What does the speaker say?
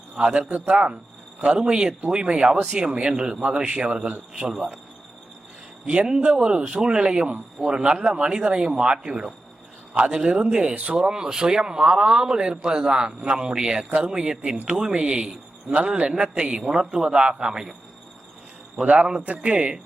அதற்குத்தான் கருமைய தூய்மை அவசியம் என்று மகரிஷி அவர்கள் சொல்வார். எந்த ஒரு சூழ்நிலையும் ஒரு நல்ல மனிதனையும் மாற்றிவிடும். அதிலிருந்து சுயம் மாறாமல் இருப்பதுதான் நம்முடைய கருமையத்தின் தூய்மையை, நல்லெண்ணத்தை உணர்த்துவதாக அமையும். உதாரணத்துக்கு,